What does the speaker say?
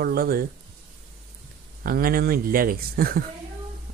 ഉള്ളത് അങ്ങനെയൊന്നും ഇല്ല ഗൈസ്.